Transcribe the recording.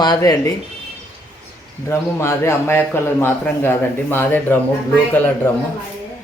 మాదే అండి, డ్రమ్ము మాదే, అమ్మాయి అక్కలది మాత్రం కాదండి, మాదే drum, blue colour drum.